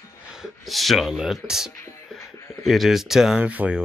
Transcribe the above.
Charlotte, it is time for your